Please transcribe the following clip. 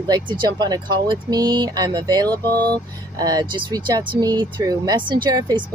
You'd like to jump on a call with me, I'm available. Just reach out to me through Messenger, Facebook.